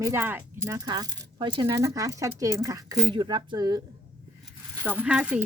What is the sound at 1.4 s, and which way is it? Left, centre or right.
Speech, right.